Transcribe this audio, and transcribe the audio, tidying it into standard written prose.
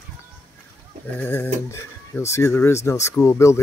And you'll see there is no school building.